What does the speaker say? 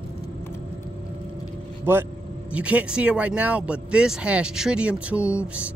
But you can't see it right now, but this has tritium tubes.